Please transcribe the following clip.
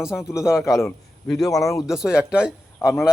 সামনে তুলে ধরার কারণ, ভিডিও বানানোর উদ্দেশ্য একটাই, আপনারা।